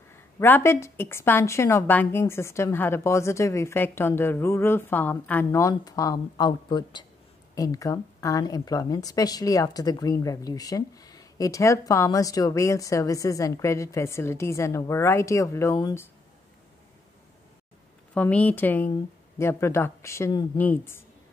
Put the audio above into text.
Rapid expansion of banking system had a positive effect on the rural farm and non-farm output, income and employment, especially after the Green Revolution. It helped farmers to avail services and credit facilities and a variety of loans for meeting their production needs.